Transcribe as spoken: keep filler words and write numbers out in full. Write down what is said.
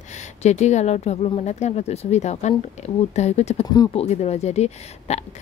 Jadi kalau dua puluh menit kan rada suwi tau kan, wuda itu cepet empuk gitu loh. Jadi tak.